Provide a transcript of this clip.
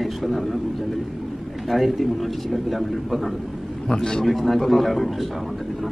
Extra നടന്നു കൂട്ടിയാൽ 2300 ചില്ലറ കിലോമീറ്റർ ഇപ്പോൾ നടന്നു. 540 കിലോമീറ്റർ.